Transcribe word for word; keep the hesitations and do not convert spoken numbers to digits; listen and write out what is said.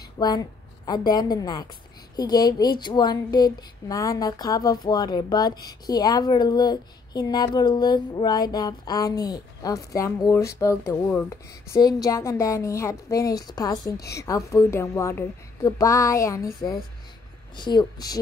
One, and then the next. He gave each wounded man a cup of water, but he ever looked, he never looked right at any of them or spoke a word. Soon Jack and Annie had finished passing out food and water. "Goodbye," Annie says. He, she.